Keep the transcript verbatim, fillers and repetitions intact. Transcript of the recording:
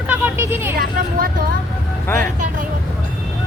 ಕೊಟ್ಟಿದ್ದೀನಿ. ಅರ್ಧ ಮೂವತ್ತು. ಹಾಂ. ಐವತ್ತು.